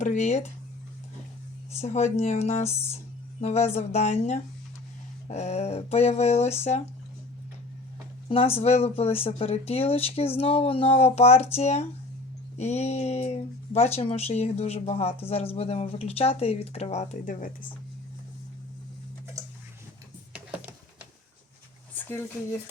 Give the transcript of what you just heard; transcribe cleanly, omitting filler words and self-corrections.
Привіт! Сьогодні у нас нове завдання появилося. У нас вилупилися перепілочки знову, нова партія. І бачимо, що їх дуже багато. Зараз будемо виключати і відкривати, і дивитися. Скільки їх.